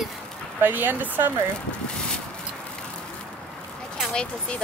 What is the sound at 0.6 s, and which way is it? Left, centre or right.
Speech, right.